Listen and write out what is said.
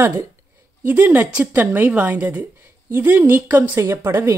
இது நச்சுத்தன்மை வாய்ந்தது. இது நீக்கம் செய்யப்பட வேண்டும்.